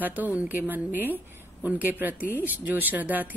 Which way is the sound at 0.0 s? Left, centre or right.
Right.